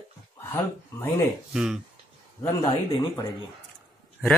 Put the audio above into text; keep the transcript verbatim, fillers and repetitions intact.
हर महीने हम्म। रंधाई देनी पड़ेगी।